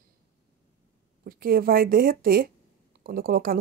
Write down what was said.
Porque vai derreter quando eu colocar no